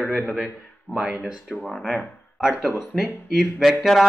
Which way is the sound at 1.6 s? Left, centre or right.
Centre.